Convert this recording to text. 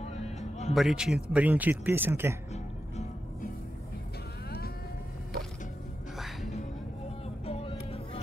Бренчит песенки.